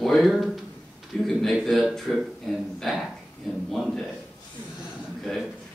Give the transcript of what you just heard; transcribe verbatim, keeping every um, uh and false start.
Warrior, you can make that trip and back in one day, okay?